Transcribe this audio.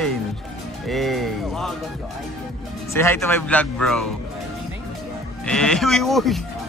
Hey. Say hi to my vlog, bro. Hey, uy, uy.